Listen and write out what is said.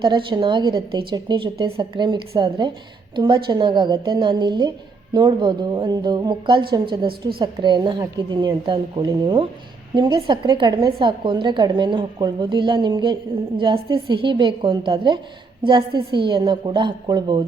ಥರ ಚೆನ್ನಾಗಿರುತ್ತೆ. ಈ ಚಟ್ನಿ ಜೊತೆ ಸಕ್ಕರೆ ಮಿಕ್ಸ್ ಆದರೆ ತುಂಬ ಚೆನ್ನಾಗಾಗತ್ತೆ. ನಾನಿಲ್ಲಿ ನೋಡ್ಬೋದು, ಒಂದು 3/4 ಚಮಚದಷ್ಟು ಸಕ್ಕರೆಯನ್ನು ಹಾಕಿದ್ದೀನಿ ಅಂತ ಅಂದ್ಕೊಳ್ಳಿ ನೀವು. ನಿಮಗೆ ಸಕ್ಕರೆ ಕಡಿಮೆ ಸಾಕು ಅಂದರೆ ಕಡಿಮೆನೂ ಹಾಕ್ಕೊಳ್ಬೋದು, ಇಲ್ಲ ನಿಮಗೆ ಜಾಸ್ತಿ ಸಿಹಿ ಬೇಕು ಅಂತಾದರೆ ಜಾಸ್ತಿ ಸಿಹಿಯನ್ನು ಕೂಡ ಹಾಕ್ಕೊಳ್ಬೋದು.